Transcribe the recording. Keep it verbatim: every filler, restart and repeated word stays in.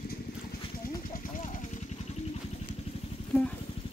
Mua.